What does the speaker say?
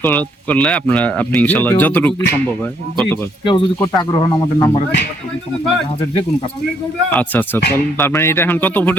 করলে আপনি ইনশাল্লাহ যতটুকু সম্ভব হয় করতে পারবেন। কেউ যদি করতে আগ্রহ হন আমাদের নাম্বারে যোগাযোগ করবেন, সমস্যা নেই। জাহাজের যে কোনো কাজ করতে পারবেন। আচ্ছা আচ্ছা, তাহলে তার মানে এটা এখন কত ফুট?